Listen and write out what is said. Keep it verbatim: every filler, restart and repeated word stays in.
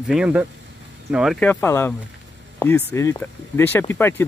Vem andando. Na hora que eu ia falar, mano. Isso, ele tá... Deixa a pipa aqui.